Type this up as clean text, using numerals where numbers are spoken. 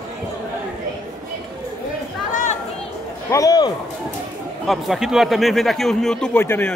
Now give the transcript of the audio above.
Falou! Ó, pessoal, aqui do lado também vem daqui os miúdos do boi também, ó.